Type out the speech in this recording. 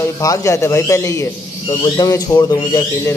भाग जाता है भाई पहले ही है, तो बोलता हूँ मैं छोड़ दो मुझे अकेले।